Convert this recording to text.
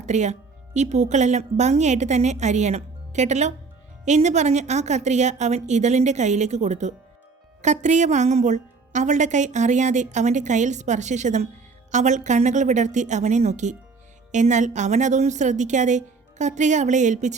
കത്രിക, ഈ പൂക്കളെല്ലാം ഭംഗിയായിട്ട് തന്നെ അരിയണം കേട്ടല്ലോ എന്ന് പറഞ്ഞ് ആ കത്രിക അവൻ ഇതളിന്റെ കയ്യിലേക്ക് കൊടുത്തു. കത്രിക വാങ്ങുമ്പോൾ അവളുടെ കൈ അറിയാതെ അവന്റെ കയ്യിൽ സ്പർശിച്ചതും അവൾ കണ്ണുകൾ വിടർത്തി അവനെ നോക്കി. എന്നാൽ അവനതൊന്നും ശ്രദ്ധിക്കാതെ കത്രിക അവളെ ഏൽപ്പിച്ച്.